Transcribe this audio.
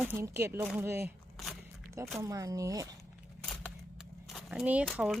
หินเกล็ดลงเลย ก็ประมาณนี้ อันนี้เขา